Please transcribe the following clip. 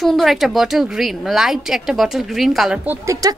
সুন্দর একটা bottle green, light একটা bottle green colour. প্রত্যেকটা।